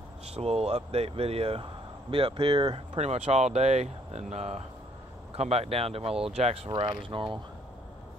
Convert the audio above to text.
Just a little update video. Be up here pretty much all day and come back down to my little Jacksonville route as normal.